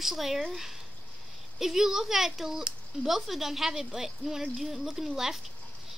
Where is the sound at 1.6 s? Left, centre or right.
Centre.